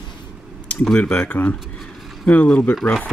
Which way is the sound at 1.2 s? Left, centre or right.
Left.